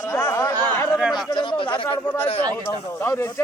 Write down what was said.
ಯಾರು ಆಟ ಆಡ್ಬೋದಾಯ್ತು. ಅವ್ರು.